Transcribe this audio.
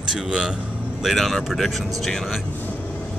To lay down our predictions, G and I.